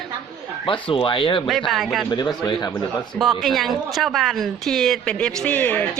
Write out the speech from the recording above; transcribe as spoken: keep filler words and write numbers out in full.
ว่าสวย บ๊ายบายกัน มันไม่ได้ว่าสวยค่ะมันว่าสวย บอกอีหยังชาวบ้านที่เป็น FC.